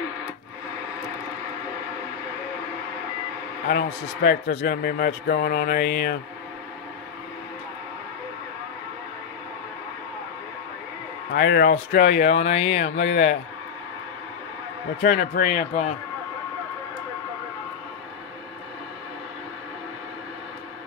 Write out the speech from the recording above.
I don't suspect there's going to be much going on AM. I hear Australia on AM. Look at that. We'll turn the preamp on.